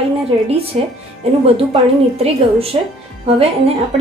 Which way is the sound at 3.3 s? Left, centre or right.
Centre.